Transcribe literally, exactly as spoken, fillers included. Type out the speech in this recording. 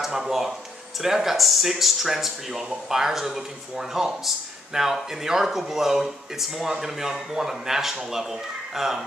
To my blog. Today I've got six trends for you on what buyers are looking for in homes. Now, in the article below, it's more going to be on more on a national level. Um,